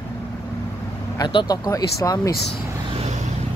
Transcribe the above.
Atau tokoh Islamis.